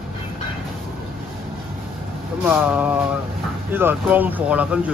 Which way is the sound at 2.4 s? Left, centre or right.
Centre.